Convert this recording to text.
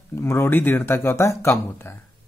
मरोड़ी दृढ़ता क्या होता है, कम होता है।